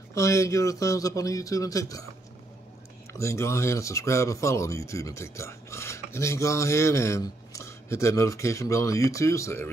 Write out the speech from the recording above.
Go ahead and give it a thumbs up on the YouTube and TikTok. Then go ahead and subscribe and follow on YouTube and TikTok. And then go ahead and hit that notification bell on YouTube so every